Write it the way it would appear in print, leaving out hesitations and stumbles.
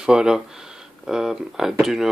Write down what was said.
Further. I do know.